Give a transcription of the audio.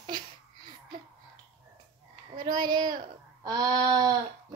What do I do?